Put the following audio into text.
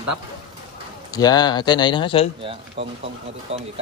Tắp. Dạ, cây này đó hả sư? Dạ, con gì.